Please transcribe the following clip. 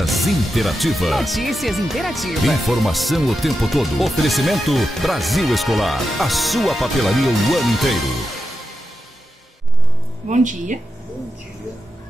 Interativa. Notícias interativa. Informação o tempo todo. Oferecimento Brasil Escolar, a sua papelaria o ano inteiro. Bom dia. Bom dia.